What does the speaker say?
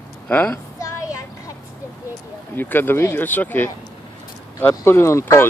Huh? Sorry, I cut the video. You cut the video? It's okay. I put it on pause.